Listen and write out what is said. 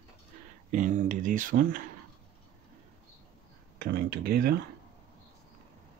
And this one coming together.